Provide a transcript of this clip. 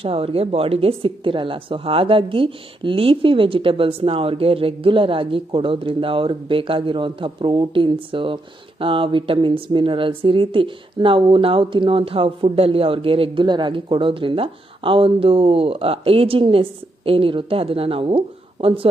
ಅವ್ರಿಗೆ ಬಾಡಿಗೆ ಸಿಗ್ತಿರಲ್ಲ. ಸೊ ಹಾಗಾಗಿ ಲೀಫಿ ವೆಜಿಟೇಬಲ್ಸ್ನ ಅವ್ರಿಗೆ ರೆಗ್ಯುಲರ್ ಆಗಿ ಕೊಡೋದ್ರಿಂದ ಅವ್ರಿಗೆ ಬೇಕಾಗಿರುವಂಥ proteins, vitamins, minerals ಈ ರೀತಿ ನಾವು ತಿನ್ನುವಂಥ ಫುಡ್ಡಲ್ಲಿ ಅವ್ರಿಗೆ ರೆಗ್ಯುಲರ್ ಆಗಿ ಕೊಡೋದ್ರಿಂದ ಆ ಒಂದು ಏಜಿಂಗ್ನೆಸ್ ಏನಿರುತ್ತೆ ಅದನ್ನು ನಾವು ಒಂದು.